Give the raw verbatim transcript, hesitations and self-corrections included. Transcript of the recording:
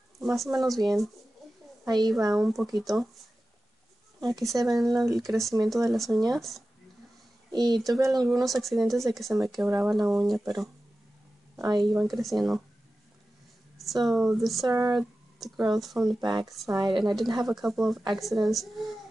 Más o menos bien. Ahí va un poquito. Aquí se ven el crecimiento de las uñas. Y tuve algunos accidentes de que se me quebraba la uña, pero ahí van creciendo. So these are the growth from the back side, and I did have a couple of accidents.